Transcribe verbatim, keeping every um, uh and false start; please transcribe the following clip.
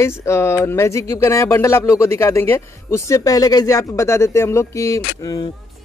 Magic cube का नया bundle आप लोगों को दिखा देंगे। उससे पहले गाइस यहाँ पे बता देते हैं हम लोग कि।